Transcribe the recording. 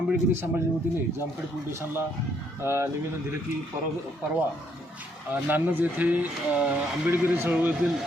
आंबेडकरी समाजाच्या वतीने जामखेड पोलीस स्टेशनला निवेदन दिलं की परवा नान्नज येथे आंबेडकरी चळवळीतील.